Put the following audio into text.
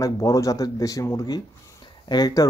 অনেক বড় জাতের দেশি মুরগি। এক একটা।